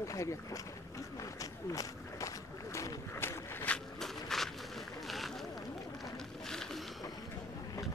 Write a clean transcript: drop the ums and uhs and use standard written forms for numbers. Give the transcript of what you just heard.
帰るや。うん。